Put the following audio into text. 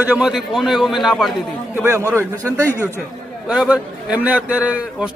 કોલેજોમાંથી phone આવ્યો, મેં ના પાડી દીધી કે ભાઈ, અમારું એડમિશન થઈ ગયું છે, બરાબર. એમને અત્યારે.